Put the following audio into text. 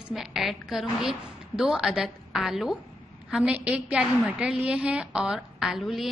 इसमें ऐड करूँगी 2 अदद आलू। हमने एक प्याली मटर लिए हैं और आलू लिए।